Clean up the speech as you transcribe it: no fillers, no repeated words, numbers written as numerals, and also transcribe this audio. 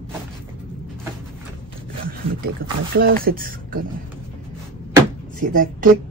Let me take off my gloves. It's gonna see that click.